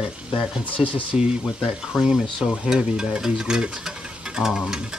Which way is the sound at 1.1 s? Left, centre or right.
Right.